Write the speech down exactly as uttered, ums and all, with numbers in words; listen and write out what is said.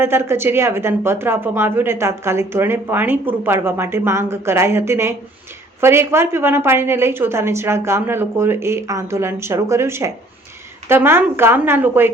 મામલતદાર કચેરીએ આવેદનપત્ર આપવામાં આવ્યું અને તાત્કાલિક ધોરણે પાણી પૂરું પાડવા માટે માંગ કરાઈ હતી ને ફરી એકવાર પીવાના પાણીને લઈ ચોથા નેસડા ગામના લોકોએ આંદોલન શરૂ કર્યું છે. તમામ ગામના લોકોએ.